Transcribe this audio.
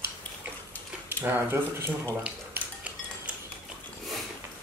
哎呀，这是可挺好了。